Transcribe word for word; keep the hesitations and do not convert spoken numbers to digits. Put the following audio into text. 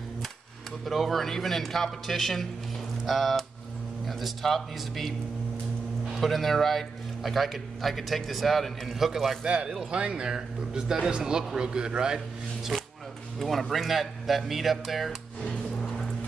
Flip it over, and even in competition, uh, you know, this top needs to be put in there right. Like I could, I could take this out and, and hook it like that. It'll hang there, but that doesn't look real good, right? So we wanna, we wanna bring that, that meat up there.